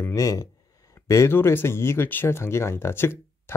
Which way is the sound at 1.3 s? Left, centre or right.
Left.